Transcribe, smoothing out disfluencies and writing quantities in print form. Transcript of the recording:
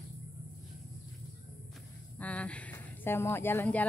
Nah, saya mau jalan-jalan.